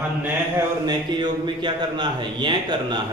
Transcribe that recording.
न है और न के योग में क्या करना है, य करना है।